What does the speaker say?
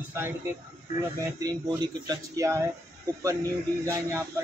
Side के पूरा बेहतरीन बॉडी को टच किया है, ऊपर न्यू डिज़ाइन यहाँ पर।